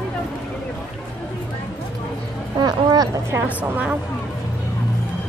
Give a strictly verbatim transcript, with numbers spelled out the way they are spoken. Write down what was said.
Uh, we're at the castle now.